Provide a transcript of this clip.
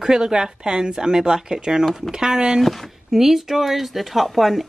Collagraph pens and my blackout journal from Karen. In these drawers, the top one